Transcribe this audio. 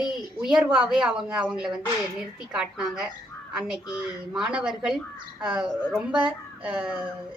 உயர்வாகவே அவங்க அவங்கள வந்து நிறுத்தி காட்டினாங்க. அன்னைக்கு மாணவர்கள் ரொம்ப.